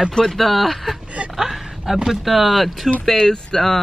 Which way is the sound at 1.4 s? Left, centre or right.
Centre.